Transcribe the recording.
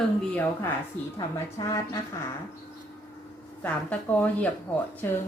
งเดียวค่ะ สีธรรมชาตินะคะ สามตะกอเหยียบเหาะเชิง